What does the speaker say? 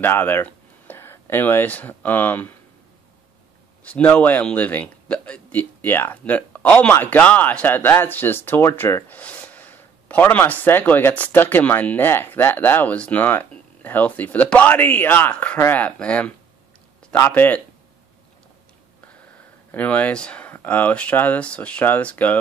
Die there. Anyways, there's no way I'm living. Yeah. Oh my gosh, that's just torture. Part of my Segway got stuck in my neck. That was not healthy for the body. Ah, crap, man. Stop it. Anyways, let's try this. Let's try this. Go.